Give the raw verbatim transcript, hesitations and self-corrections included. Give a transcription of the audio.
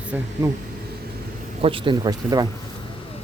Все, ну, хочете, не хочете, давай.